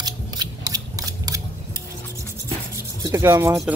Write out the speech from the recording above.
Ahorita que vamos a